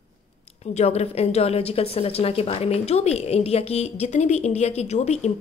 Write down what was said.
Zoological संरचना के बारे में, जो भी इंडिया की, जितनी भी इंडिया की जो भी।